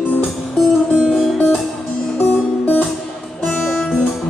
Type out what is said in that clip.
(no speech)